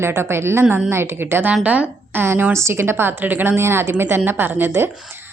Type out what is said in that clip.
കേട്ടോ. അപ്പോൾ എല്ലാം നന്നായിട്ട് കിട്ടി. അതാണ്ട് നോൺ സ്റ്റിക്കിന്റെ പാത്രം എടുക്കണമെന്ന് ഞാൻ ആദ്യമേ തന്നെ പറഞ്ഞത്.